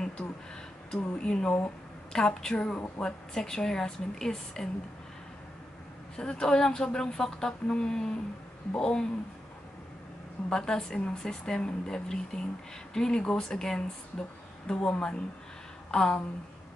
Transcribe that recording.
To capture what sexual harassment is. And sa totoo lang, sobrang fucked up nung buong batas and ng system and everything. It really goes against the woman.